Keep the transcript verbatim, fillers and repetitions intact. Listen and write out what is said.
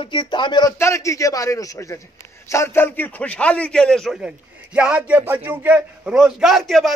की तामीर और तरक्की के बारे में सोचना चाहिए, सरथल की खुशहाली के लिए सोचना चाहिए, यहाँ के बच्चों के रोजगार के बारे।